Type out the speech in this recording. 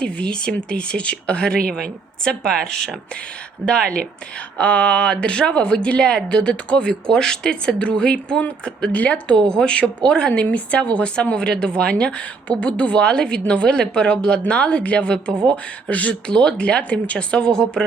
8 тисяч гривень. Це перше. Далі. Держава виділяє додаткові кошти, це другий пункт, для того, щоб органи місцевого самоврядування побудували, відновили, переобладнали для ВПО житло для тимчасового проживання.